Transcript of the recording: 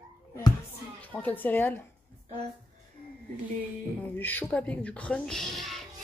Merci. Tu prends quelles céréales? Les... Du Chocapic, du Crunch.